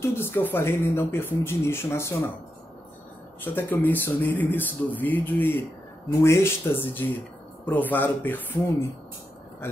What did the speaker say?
Tudo isso que eu falei, ele ainda é um perfume de nicho nacional. Acho até que eu mencionei no início do vídeo e no êxtase de provar o perfume,